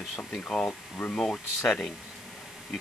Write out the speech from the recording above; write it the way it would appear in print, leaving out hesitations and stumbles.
Something called remote settings. You